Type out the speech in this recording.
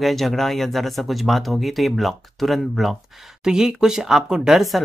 गया झगड़ा या ज़रा सा कुछ बात होगी तो ये ब्लॉक, तुरंत ब्लॉक। तो ये कुछ आपको डर सा।